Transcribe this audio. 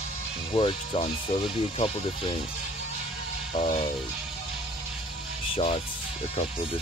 worked on. So there'll be a couple different shots, a couple